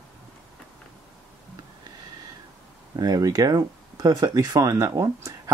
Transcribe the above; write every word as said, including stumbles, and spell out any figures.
There we go. Perfectly fine, that one.